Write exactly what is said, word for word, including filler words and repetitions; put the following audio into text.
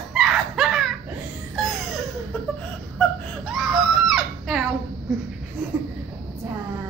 Ow. Down.